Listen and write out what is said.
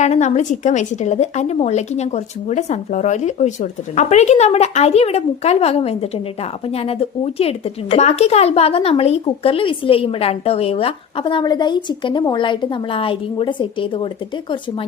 ആണ് നമ്മൾ ചിക്കൻ വെച്ചിട്ടുള്ളത്. അതിന്റെ മുകളിലേക്ക് ഞാൻ കുറച്ചും കൂടെ സൺഫ്ലവർ ഓയിൽ ഒഴിച്ചു കൊടുത്തിട്ടുണ്ട്. അപ്പോഴേക്കും നമ്മുടെ അരി ഇവിടെ മുക്കാൽ ഭാഗം വെന്തിട്ടുണ്ട് കേട്ടോ. അപ്പൊ ഞാനത് ഊറ്റിയെടുത്തിട്ടുണ്ട്. ബാക്കി കാൽഭാഗം നമ്മൾ ഈ കുക്കറിൽ വിസിൽ ചെയ്യുമ്പോഴാണ് കേട്ടോ വേവുക. അപ്പൊ നമ്മളിതാ ഈ ചിക്കന്റെ മുകളിലായിട്ട് നമ്മൾ ആ അരിയും കൂടെ സെറ്റ് ചെയ്ത് കൊടുത്തിട്ട് കുറച്ച്